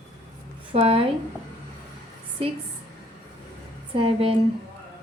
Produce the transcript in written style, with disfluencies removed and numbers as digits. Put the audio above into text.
5, 6, 7.